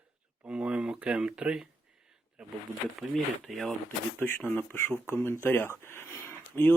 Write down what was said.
По-моєму, КМ3. Треба буде поміряти, я вам тоді точно напишу в коментарях. І